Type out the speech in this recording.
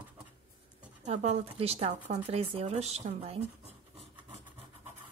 A bola de cristal com 3 euros também.